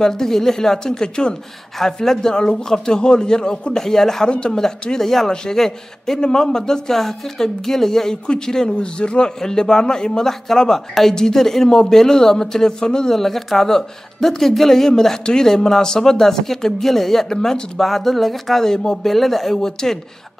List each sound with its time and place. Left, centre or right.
0.0 s speech: centre
3.8 s speech: centre
4.3 s a man's voice: left
4.8 s a man's voice: centre
13.2 s speech: centre